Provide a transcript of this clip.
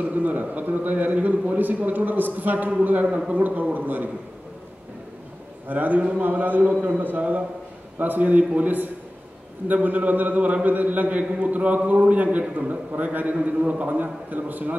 എടുക്കുന്നവരാണ്. 10-25,000. എനിക്കൊന്ന് പോലീസിൽ കുറച്ചുകൂടെ റിസ്ക് ഫാക്ടർ കൂടുതലായിട്ട് അല്പം കൂടെ തുക കൊടുക്കുന്നതായിരിക്കും. പരാതികളും ആവലാതികളും ഒക്കെ ഉണ്ട്. സാധാ ക്ലാസ് ഈ പോലീസിന്റെ മുന്നിൽ വന്നിരുന്ന് പറയുമ്പോൾ ഇതെല്ലാം കേൾക്കുമ്പോൾ ഉത്തരവാദിത്തത്തോടുകൂടി ഞാൻ കേട്ടിട്ടുണ്ട്. കുറേ കാര്യങ്ങൾ നിങ്ങളോട് പറഞ്ഞ ചില പ്രശ്നങ്ങൾ.